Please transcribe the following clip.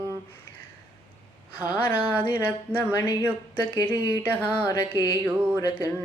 హారాదిరత్నమణియుక్త కిరీటహార కేయూర.